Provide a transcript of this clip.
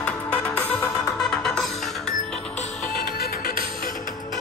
(no speech)